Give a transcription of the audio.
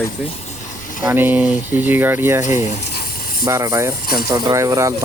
आणि ही जी गाडी आहे 12 टायर, त्यांचा ड्रायव्हर आला.